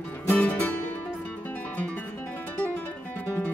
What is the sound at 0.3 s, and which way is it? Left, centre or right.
Music, left.